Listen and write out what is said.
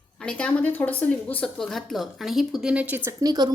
आणि त्यामध्ये थोडंसं लिंबू सत्व घातलं आणि ही पुदिन्याची चटणी करून.